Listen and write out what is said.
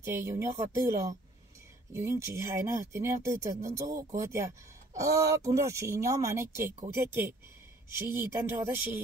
Ces yus nyob qhov twg los yus yeej tsis hais na. Ces nej leej twg txawm ntxub ntxub kuv hais tias kuv nrog Siv Yis nyob mas nej cem kuv thiab cem Siv Yis tag nrho tab sis.